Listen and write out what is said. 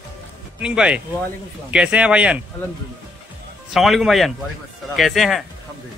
भाई कैसे हैं भाईजान? अल्हम्दुलिल्लाह। अस्सलाम वालेकुम भाईजान, कैसे हैं?